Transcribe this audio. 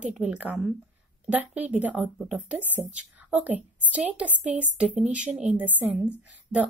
It will come. That will be the output of the search. Okay, state space definition in the sense the